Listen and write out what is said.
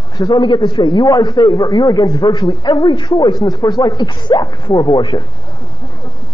So let me get this straight. You are in favor, you're against virtually every choice in this person's life except for abortion.